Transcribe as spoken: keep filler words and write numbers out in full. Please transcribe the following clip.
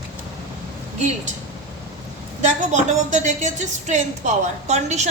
Guilt. দেখো, bottom of the ডেকে হচ্ছে স্ট্রেংথ, পাওয়ার, কন্ডিশন।